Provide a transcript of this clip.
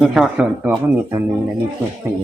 ที่ชอบส่วนตัวก็มีตัวนี้นะมี74